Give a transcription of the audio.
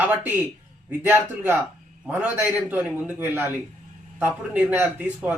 కాబట్టి విద్యార్థులుగా మనోధైర్యంతో ముందుకు వెళ్ళాలి, తప్పుడు నిర్ణయాలు తీసుకోవద్దు.